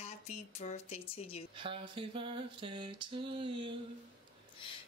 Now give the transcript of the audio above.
Happy birthday to you. Happy birthday to you.